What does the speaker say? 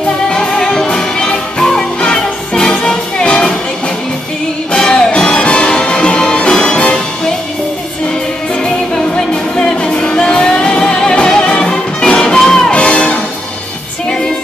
Fahrenheit or centigrade, they give you fever. When you visit, fever when you live and learn. Fever till you.